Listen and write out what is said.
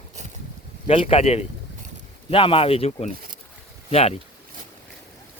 ગલકા જેવી. જામ આવી ઝૂકુની જારી.